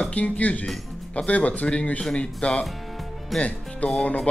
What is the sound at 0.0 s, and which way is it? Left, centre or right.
Speech, left.